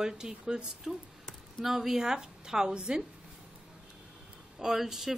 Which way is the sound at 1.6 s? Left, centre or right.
Centre.